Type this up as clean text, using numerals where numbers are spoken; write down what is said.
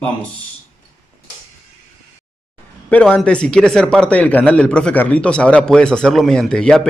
Vamos. Pero antes, si quieres ser parte del canal del Profe Carlitos, ahora puedes hacerlo mediante Yape.